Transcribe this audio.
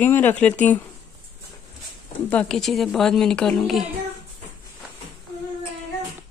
मैं रख लेती हूँ, बाकी चीज़ें बाद में निकालूंगी।